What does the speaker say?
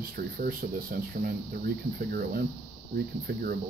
Industry first of this instrument, the reconfigurable